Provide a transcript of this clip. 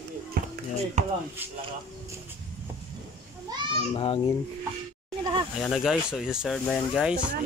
Ayan. Ayan, mahangin. Ayan na guys, so isa-serve na yan guys.